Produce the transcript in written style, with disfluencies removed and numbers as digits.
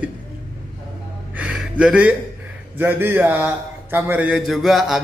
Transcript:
Jadi ya kameranya juga.